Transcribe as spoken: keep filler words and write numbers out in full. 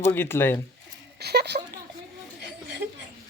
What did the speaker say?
बघितलंय.